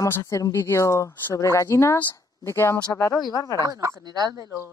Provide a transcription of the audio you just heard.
Vamos a hacer un vídeo sobre gallinas. ¿De qué vamos a hablar hoy, Bárbara? Bueno, en general de los